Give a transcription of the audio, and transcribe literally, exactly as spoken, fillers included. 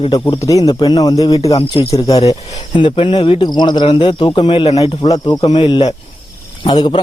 கிட்ட கொடுத்துட்டு இந்த பெண்ணை வந்து வீட்டுக்கு அமுச்சு வச்சிருக்காரு. இந்த பெண்ணு வீட்டுக்கு போனதுலேருந்து தூக்கமே இல்லை, நைட்டு ஃபுல்லாக தூக்கமே இல்லை. அதுக்கப்புறம்.